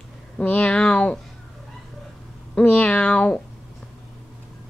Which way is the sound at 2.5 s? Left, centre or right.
Centre.